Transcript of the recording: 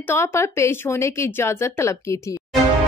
तौर पर पेश होने की इजाजत तलब की थी।